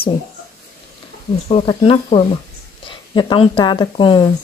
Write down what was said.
Assim. Vamos colocar aqui na forma. Já tá untada com